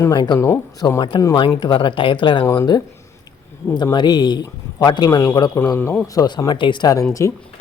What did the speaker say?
வாங்கிட்டு வந்தோம். So mutton வாங்கிட்டு வர்ற டயத்தில் நாங்கள் வந்து இந்த மாதிரி வாட்டர் மெலன் கூட கொண்டு வந்தோம். ஸோ செம்ம டேஸ்ட்டாக இருந்துச்சு.